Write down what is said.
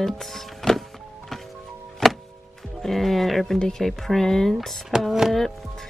And Urban Decay Print palette.